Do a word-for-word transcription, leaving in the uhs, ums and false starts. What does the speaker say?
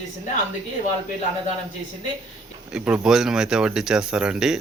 చేసింది. అందుకే వాళ్ళ పేర్లు అన్నదానం చేసింది. ఇప్పుడు భోజనం అయితే వడ్డీ చేస్తారండి.